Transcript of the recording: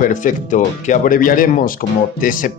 Perfecto, que abreviaremos como TCP.